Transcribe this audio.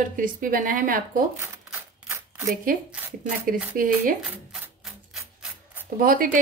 और क्रिस्पी बना है। मैं आपको देखिए कितना क्रिस्पी है ये, तो बहुत ही।